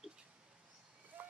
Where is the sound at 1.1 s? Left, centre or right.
Right.